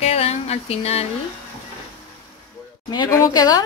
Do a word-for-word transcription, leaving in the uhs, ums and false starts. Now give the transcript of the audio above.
Quedan al final. Miren cómo quedaron.